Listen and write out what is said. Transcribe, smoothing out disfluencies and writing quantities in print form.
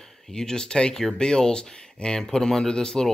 You just take your bills and put them under this little